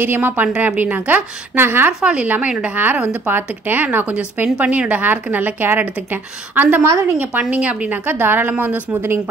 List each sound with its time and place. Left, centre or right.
0.0 s speech: right
2.0 s a woman's voice: centre